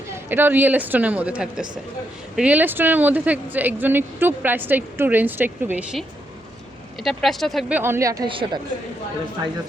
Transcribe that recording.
এটাও রিয়েল স্টোনের মধ্যে থাকতেছে। রিয়েল স্টোনের মধ্যে থাকছে একজন, একটু প্রাইসটা একটু রেঞ্জটা একটু বেশি। এটা প্রাইসটা থাকবে অনলি 2800 টাকা। এটার সাইজ আছে।